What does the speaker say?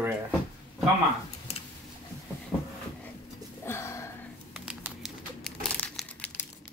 Rare. Come on.